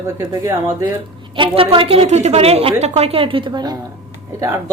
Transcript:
থেকে আমাদের একটা কয় ক্যারেট হইতে পারে? একটা কয় ক্যারেট হইতে পারে? এটা 8।